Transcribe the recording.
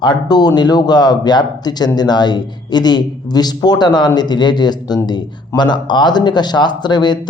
అడ్డు నిలువుగా వ్యాప్తి చెందినాయి. ఇది విస్ఫోటనాన్ని తెలియజేస్తుంది. మన ఆధునిక శాస్త్రవేత్త.